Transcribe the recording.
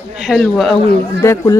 حلو قوي ده كلها.